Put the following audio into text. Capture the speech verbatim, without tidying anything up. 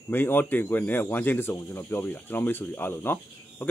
Main all တင်ကွက်နဲ့ one chain တစ်စုံကိုကျွန်တော်ပြောပြတာကျွန်တော်မိတ်ဆွေတွေအားလုံးနော်။